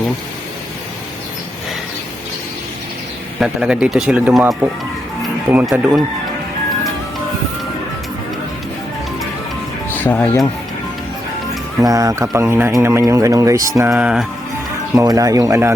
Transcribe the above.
Yun. Na talaga dito sila dumapo. Pumunta doon. Sayang. Nakapanghinaing naman yung ganun guys na mawala yung alaga.